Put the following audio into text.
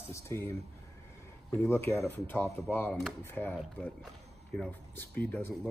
Team when you look at it from top to bottom that we've had, but you know, speed doesn't look.